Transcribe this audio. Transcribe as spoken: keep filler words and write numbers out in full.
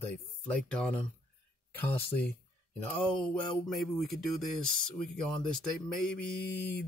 They flaked on him constantly. You know, oh, well, maybe we could do this. We could go on this date. Maybe.